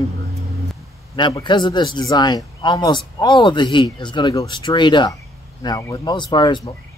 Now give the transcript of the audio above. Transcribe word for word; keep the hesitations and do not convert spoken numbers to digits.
Now, because of this design, almost all of the heat is gonna go straight up. Now, with most fires,